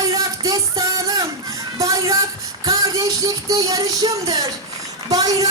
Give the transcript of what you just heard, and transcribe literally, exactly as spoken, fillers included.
Bayrak destanım, bayrak kardeşlikte yarışımdır. Bayrak.